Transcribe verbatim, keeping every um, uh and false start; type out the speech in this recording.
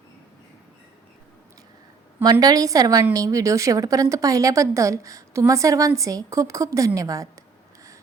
मंडळी, सर्वांनी व्हिडिओ शेवटपर्यंत पाहिल्याबद्दल तुम्हा सर्वांचे खूप खूप धन्यवाद.